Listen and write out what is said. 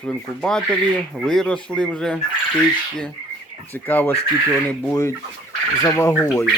В інкубаторі виросли вже птички. Цікаво, скільки вони будуть за вагою.